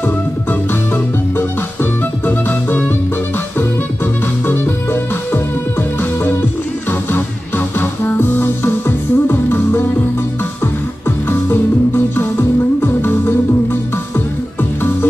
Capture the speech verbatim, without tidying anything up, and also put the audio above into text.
Kalau cinta sudah membara, rindu jadi menggebu-gebu.